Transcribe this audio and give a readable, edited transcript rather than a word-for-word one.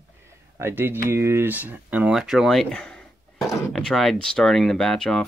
I did use an electrolyte. I tried starting the batch off.